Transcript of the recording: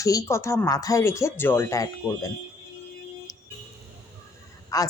সেই কথা মাথায় রেখে জলটা অ্যাড করবেন।